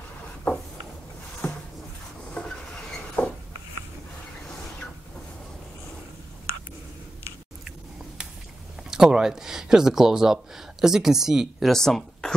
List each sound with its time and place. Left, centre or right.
0.5 s a sound: left
2.3 s train: centre
8.9 s speech: centre
11.7 s speech: centre